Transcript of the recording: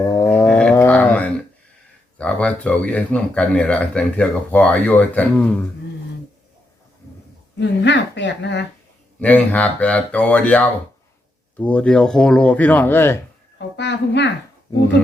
ถามมันสาวพระโสกเยนำกันนี่ละตั้งเทื่อก็พออยู่ซั่น 158นะคะ 158ตัวเดียว ตัวเดียวโคโลพี่น้องเอ้ย เขาป้าเพิ่งมาปูทุ